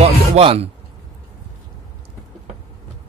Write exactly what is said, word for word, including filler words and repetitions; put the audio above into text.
One.